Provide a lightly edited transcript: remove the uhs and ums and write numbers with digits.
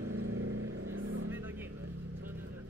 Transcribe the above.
すすめのゲーム。